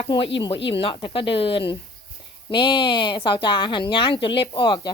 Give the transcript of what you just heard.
งัวอิ่มบ่อิ่มเนาะแต่ก็เดิน แม่สาวจาหันย่างจนเล็บออกจ้ะ